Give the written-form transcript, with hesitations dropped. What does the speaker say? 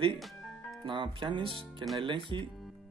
Να πιάνεις και να ελέγχει.